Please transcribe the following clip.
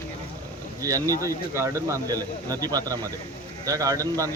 यांनी जो इथे गार्डन बांधलेलं आहे नदीपात्रामध्ये, त्या गार्डन बांधले.